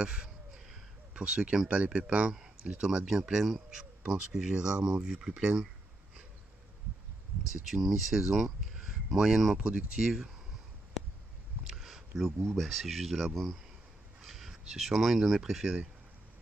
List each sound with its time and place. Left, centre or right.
0.0 s speech: centre
3.1 s speech: centre
7.6 s speech: centre
8.7 s a sound: centre
9.6 s speech: right
11.6 s a sound: centre
12.5 s speech: centre
14.2 s a sound: centre
14.6 s speech: centre